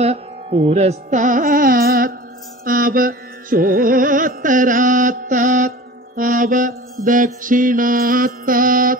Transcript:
പുരസ്താത് അവ ചോത്തരാത്താത് അവ ദക്ഷിണാത്താത്.